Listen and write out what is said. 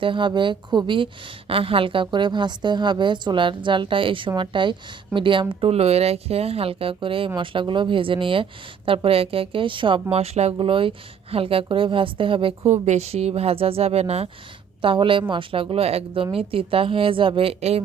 হবে, খুবই হালকা করে ভাজতে হবে। চুলার জালটা এই সময়টাই মিডিয়াম টু লোয়ে রেখে হালকা করে এই মশলাগুলো ভেজে নিয়ে তারপরে একে একে সব মশলাগুলোই হালকা করে ভাজতে হবে। খুব বেশি ভাজা যাবে না, তাহলে মশলাগুলো একদমই তিতা হয়ে যাবে। এই